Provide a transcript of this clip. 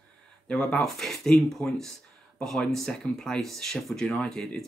They're about 15 points behind second place Sheffield United. It's